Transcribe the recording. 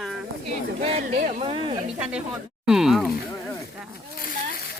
แค่เดียวมือ มีท่านได้หอด